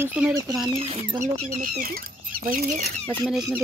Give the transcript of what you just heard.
दोस्तों मेरे पुराने गमलों की जो मिट्टी थी वही है, बस मैंने इसमें।